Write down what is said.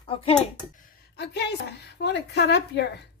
Okay, so I want to cut up your